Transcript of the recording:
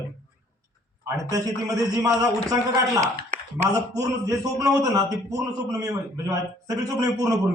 आणि त्या शेतीमध्ये जी माझा उच्चांक गाठला, माझं पूर्ण जे स्वप्न होतं ना, ते पूर्ण स्वप्न मी म्हणजे सगळी स्वप्न मी पूर्ण करून.